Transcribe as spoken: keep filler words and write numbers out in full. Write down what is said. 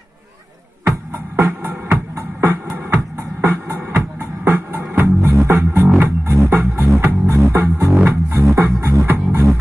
(no speech)